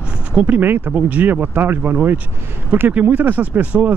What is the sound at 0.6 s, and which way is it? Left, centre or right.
Speech, right.